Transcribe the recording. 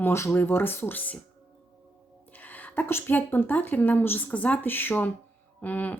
Можливо, ресурсів. Також 5 пентаклів нам може сказати, що